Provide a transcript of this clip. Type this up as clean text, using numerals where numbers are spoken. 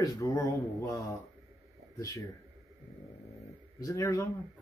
Is the Royal Rumble this year? Is it in Arizona?